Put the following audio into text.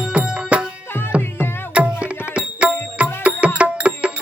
தாவிய உமையழத்தி குலகாத்தி.